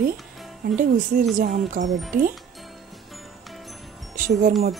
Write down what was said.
అంటే ఉసిరి జామ్ కాబట్టి షుగర్ మొత్తం.